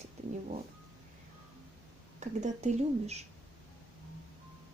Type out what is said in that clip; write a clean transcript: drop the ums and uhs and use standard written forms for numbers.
Ты не вор. Когда ты любишь.